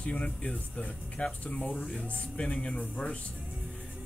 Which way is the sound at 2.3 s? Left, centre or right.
Left.